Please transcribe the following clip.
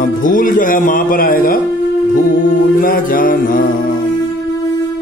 भूल जो है माँ पर आएगा, भूल ना जाना।